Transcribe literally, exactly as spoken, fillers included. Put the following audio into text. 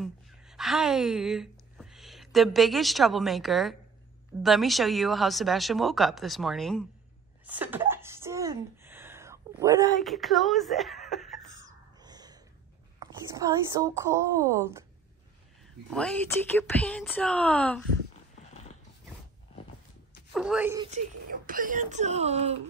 Hi. The biggest troublemaker. Let me show you how Sebastian woke up this morning. Sebastian, where did I get clothes at? He's probably so cold. Why you take your pants off? Why are you taking your pants off?